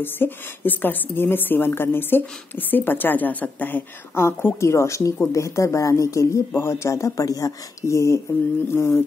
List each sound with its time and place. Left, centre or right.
0.0 s a woman's voice: left